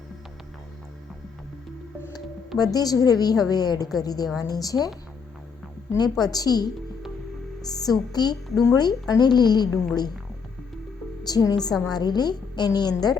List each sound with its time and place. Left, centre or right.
2.6 s a woman's voice: left
6.0 s a woman's voice: left
7.7 s a woman's voice: left
11.2 s a woman's voice: left